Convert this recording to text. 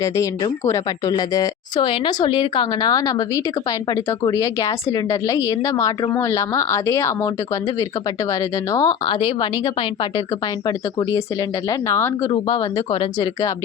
என்றும் கூறப்பட்டுள்ளது. ஸோ என்ன சொல்லியிருக்காங்கன்னா, நம்ம வீட்டுக்கு பயன்படுத்தக்கூடிய கேஸ் சிலிண்டரில் எந்த மாற்றமும் இல்லாமல் அதே அமௌண்ட்டுக்கு வந்து விற்கப்பட்டு வருதுன்னும், அதே வணிக பயன்பாட்டிற்கு பயன்படுத்தக்கூடிய சிலிண்டரில் 4 ரூபாய் வந்து குறைஞ்சிருக்கு.